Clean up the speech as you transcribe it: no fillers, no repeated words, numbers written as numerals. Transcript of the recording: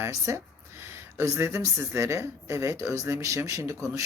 Özledim sizleri. Evet, özlemişim. Şimdi konuş.